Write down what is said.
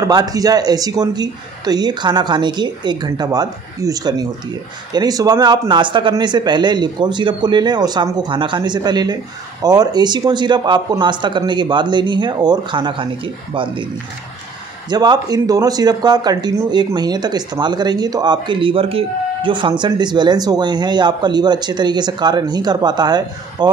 बात की जाए एसिकोन की, तो ये खाना खाने के 1 घंटा बाद यूज करनी होती है। यानी सुबह में आप नाश्ता करने से पहले लिपकॉन सिरप को ले लें और शाम को खाना खाने से पहले लें। और एसिकोन सिरप आपको नाश्ता करने के बाद लेनी है और खाना खाने के बाद लेनी है। जब आप इन दोनों सिरप का कंटिन्यू 1 महीने तक इस्तेमाल करेंगे तो आपके लीवर के जो फंक्शन डिसबैलेंस हो गए हैं या आपका लीवर अच्छे तरीके से कार्य नहीं कर पाता है और।